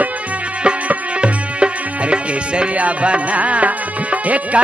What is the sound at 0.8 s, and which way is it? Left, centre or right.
Music, right.